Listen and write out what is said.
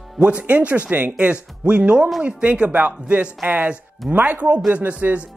What's interesting is we normally think about this as micro businesses.